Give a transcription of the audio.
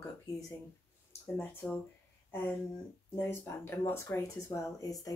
Up using the metal noseband. And what's great as well is they